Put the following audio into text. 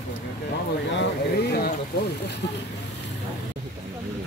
No, pues ya.